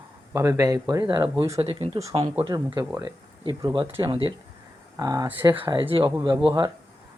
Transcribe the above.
ব্যয় করে, তারা ভবিষ্যতে কিন্তু সংকটের মুখে পড়ে। এই প্রবাদটি আমাদের শেখায় যে অপব্যবহার।